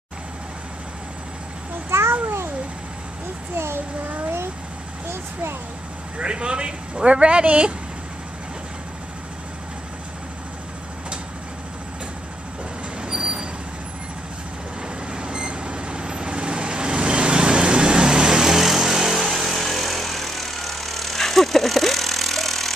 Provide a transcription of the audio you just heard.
It's that way. This way, Mommy. This way. You ready, Mommy? We're ready.